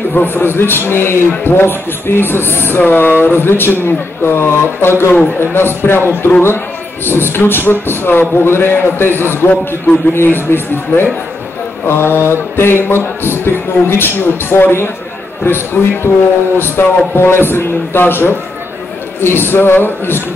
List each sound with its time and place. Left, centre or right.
0.1 s a man's voice: left